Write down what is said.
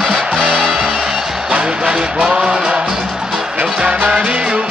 Dale, dale bola, meu canarinho.